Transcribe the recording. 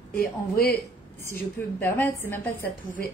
Et en vrai, si je peux me permettre, c'est même pas que ça pouvait.